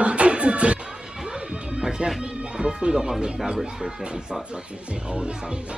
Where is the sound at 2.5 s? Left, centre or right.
Right.